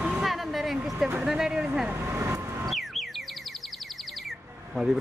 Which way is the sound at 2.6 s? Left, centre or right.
Centre.